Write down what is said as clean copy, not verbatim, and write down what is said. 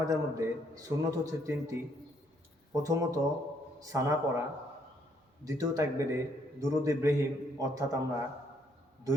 নামাজের মধ্যে সুন্নত হচ্ছে তিনটি। প্রথমত সানা পড়া, দ্বিতীয় তাকবীরে দুরূদ ইব্রাহিম, অর্থাৎ আমরা দুই।